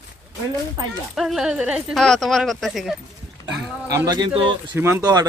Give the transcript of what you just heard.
হ্যাঁ, তোমার করতেছি। আমরা কিন্তু সীমান্ত হাট।